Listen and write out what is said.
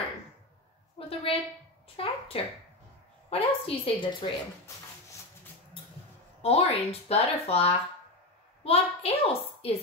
Or the red tractor. What else do you see that's red? Orange butterfly. What else is